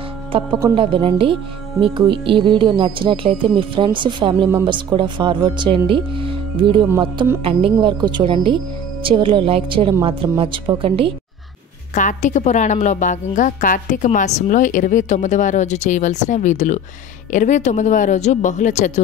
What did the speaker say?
తప్పకుండా వినండి. మీకు ఈ వీడియో నచ్చినట్లయితే మీ friends, family members కూడా ఫార్వర్డ్ చేయండి. వీడియో మొత్తం ఎండింగ్ వరకు చూడండి. చివరిలో లైక్ చేయడం మాత్రం మర్చిపోకండి. కార్తీక పురాణంలో భాగంగా కార్తీక మాసంలో 29వ రోజు చేయవలసిన విధులు. 29వ రోజు బహుళ